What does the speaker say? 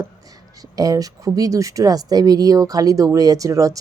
খুবই দুষ্টু, রাস্তায় বেরিয়ে ও খালি দৌড়ে যাচ্ছিল রথ।